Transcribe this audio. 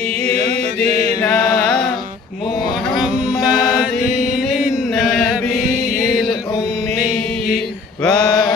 سيدنا محمد النبي الأمي.